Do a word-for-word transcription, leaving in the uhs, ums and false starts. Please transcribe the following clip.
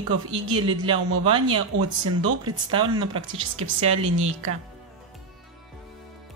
И гели для умывания от Синдо представлена практически вся линейка.